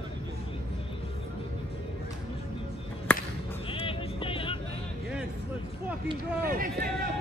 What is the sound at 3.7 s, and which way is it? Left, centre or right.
Vehicle, left.